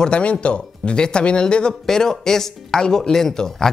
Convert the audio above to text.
Comportamiento, detecta bien el dedo, pero es algo lento.